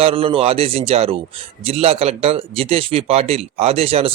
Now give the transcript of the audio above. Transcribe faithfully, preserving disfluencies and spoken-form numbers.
అధికారులను ఆదేశించారు. జిల్లా కలెక్టర్ జితేష్ వి పాటిల్ ఆదేశానుసారం.